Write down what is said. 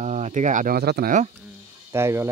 Thik age, Adong sorottun ayo. Te ibe ole.